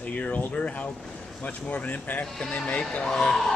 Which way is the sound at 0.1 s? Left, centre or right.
Left.